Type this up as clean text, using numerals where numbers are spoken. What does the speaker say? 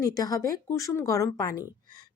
নিতে হবে কুসুম গরম পানি।